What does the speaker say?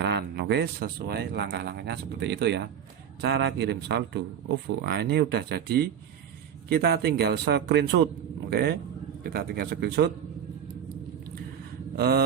Oke, sesuai langkah-langkahnya seperti itu ya. Cara kirim saldo OVO. Nah, ini udah jadi. Kita tinggal screenshot. Oke, kita tinggal screenshot.